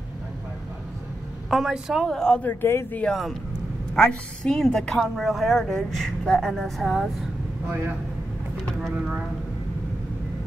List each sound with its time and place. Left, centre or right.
1.5 s a woman's voice: centre
2.0 s a woman's voice: centre
2.4 s a man's voice: left
3.1 s a woman's voice: centre
3.9 s a woman's voice: centre
8.9 s speech: centre